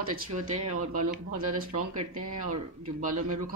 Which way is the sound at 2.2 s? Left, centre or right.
Right.